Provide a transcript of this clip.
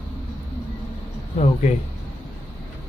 Okay.